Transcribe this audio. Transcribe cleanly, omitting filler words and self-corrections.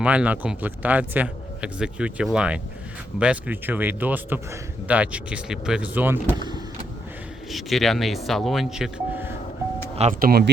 Максимальна комплектація Executive Line. Безключовий доступ, датчики сліпих зон, шкіряний салончик. Автомобіль.